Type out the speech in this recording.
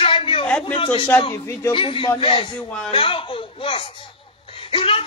Help me to share the video. Good morning, everyone. My own go worst. You no.